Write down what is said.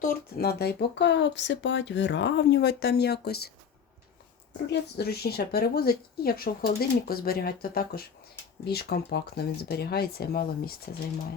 Торт треба й бока обсипати, виравнювати там якось. Рулет зручніше перевозить, і якщо в холодильнику зберігати, то також більш компактно він зберігається і мало місця займає.